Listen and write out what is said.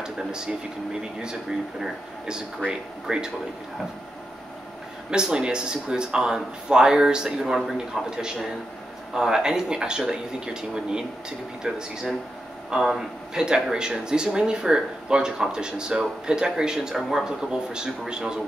To them to see if you can maybe use a 3D printer is a great, great tool that you could have. Miscellaneous, this includes flyers that you would want to bring to competition, anything extra that you think your team would need to compete through the season. Pit decorations, these are mainly for larger competitions, so pit decorations are more applicable for super regionals or